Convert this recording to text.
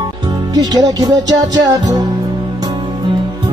Kisgyerekkibe csácsátu.